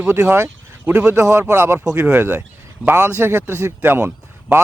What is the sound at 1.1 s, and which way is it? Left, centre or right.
Speech, right.